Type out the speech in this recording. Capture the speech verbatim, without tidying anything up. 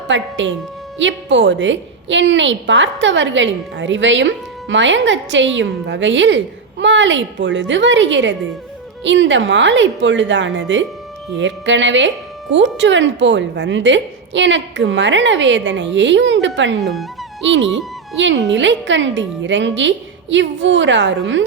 பட்டேன். இப்போது என்னை பார்த்தவர்களின் அறிவையும் மயங்கச் செய்யும் வகையில் மாலை பொழுது வருகிறது. இந்த மாலை பொழுதானது ஏற்கனவே கூற்றுவன் போல் வந்து எனக்கு மரண வேதனையை உண்டு பண்ணும். இனி என் நிலை கண்டு இறங்கி இவ்வூராரும்.